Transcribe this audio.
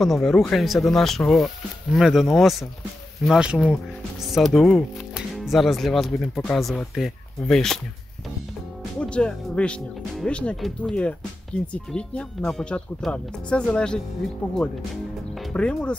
Панове, рухаємося до нашого медоноса в нашому саду. Зараз для вас будемо показувати вишню. Отже, вишня. Вишня квітує в кінці квітня, на початку травня. Все залежить від погоди. Приморозки.